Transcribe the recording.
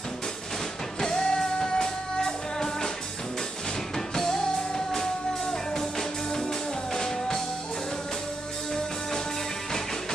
Care.